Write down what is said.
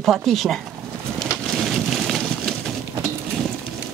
پاتیش نه.